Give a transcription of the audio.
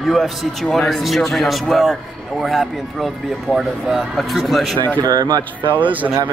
UFC 200 is serving us well, and we're happy and thrilled to be a part of a true pleasure. Thank you very much, fellas, and have a